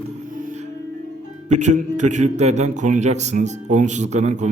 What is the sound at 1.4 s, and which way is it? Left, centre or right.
Speech, right.